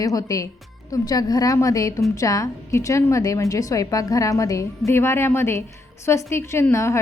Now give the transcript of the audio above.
होते. तुमच्या घरामध्ये, तुमच्या किचनमध्ये म्हणजे स्वयंपाकघरामध्ये, देव्हाऱ्यामध्ये स्वस्तिक चिन्ह.